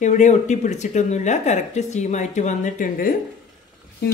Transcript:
എവിടെ ഒട്ടിപ്പിടിച്ചിട്ടൊന്നുമില്ല, കറക്റ്റ് സ്റ്റീമായിട്ട് വന്നിട്ടുണ്ട്.